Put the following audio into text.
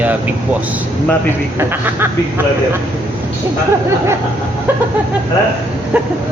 Big Boss. Mafi Big Boss. Big Brother. Hala?